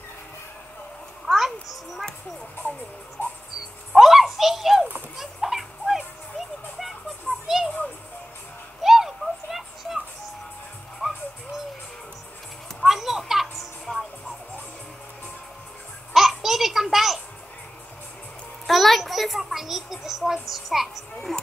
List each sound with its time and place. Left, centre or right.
1.2 s a sound: centre
3.5 s bird: centre
5.1 s music: centre
7.4 s a sound: centre
8.8 s a sound: centre
11.0 s music: centre
12.8 s music: centre
16.1 s babbling: centre
18.7 s a child's voice: centre